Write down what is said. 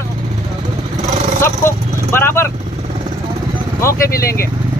सबको बराबर मौके मिलेंगे।